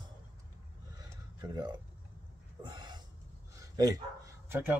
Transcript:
Check it out. Hey, check out.